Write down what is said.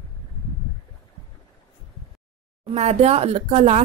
मैदा का लास्ट।